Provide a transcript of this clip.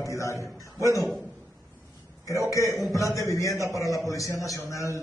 Partidaria. Bueno, creo que un plan de vivienda para la Policía Nacional.